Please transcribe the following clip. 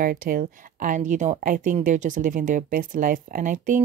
Kartel, and you know, I think they're just living their best life. And I think